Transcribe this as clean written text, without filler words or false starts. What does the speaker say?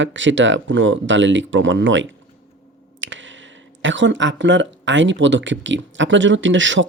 সেটা কোনো দালিলিক প্রমাণ নয়। এখন আপনার আইনি পদক্ষেপ কি? আপনার জন্য তিনটা শক্ত।